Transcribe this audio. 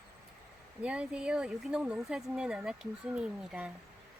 안녕하세요. 유기농 농사짓는 아나 김수미입니다.